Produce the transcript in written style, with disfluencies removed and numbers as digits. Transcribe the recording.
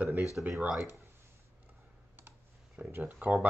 That it needs to be right. Change that to carbide.